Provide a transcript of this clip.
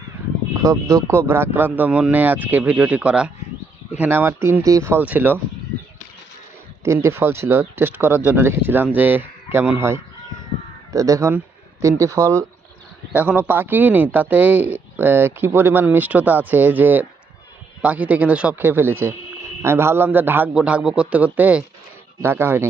খুব দুঃখ ভারাক্রান্ত মন নিয়ে আজকে ভিডিওটি করা। এখানে আমার তিনটি ফল ছিল, টেস্ট করার জন্য রেখেছিলাম যে কেমন হয়। তো দেখুন, তিনটি ফল এখনও পাকিই নি, তাতেই কি পরিমাণ মিষ্টতা আছে যে পাখিতে কিন্তু সব খেয়ে ফেলেছে। আমি ভাবলাম যে ঢাকবো ঢাকবো করতে করতে ঢাকা হয়নি।